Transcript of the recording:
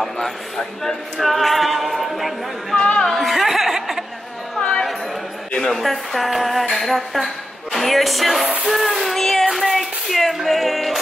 Yaşasın yemek yemek.